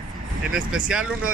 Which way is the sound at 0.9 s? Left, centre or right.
Centre.